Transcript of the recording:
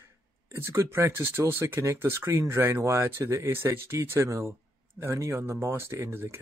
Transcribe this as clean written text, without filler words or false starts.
It's a good practice to also connect the screen drain wire to the SHD terminal, only on the master end of the